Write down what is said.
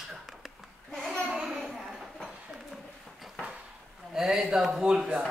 Ei, da vulpea.